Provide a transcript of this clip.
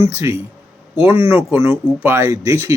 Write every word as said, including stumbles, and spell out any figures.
মন্ত্রী অন্য কোনো উপায় দেখিলেন।